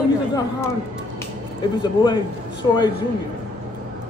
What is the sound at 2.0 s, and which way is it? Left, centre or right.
Speech, centre.